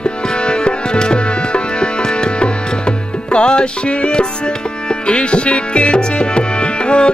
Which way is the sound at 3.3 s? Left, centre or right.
Left.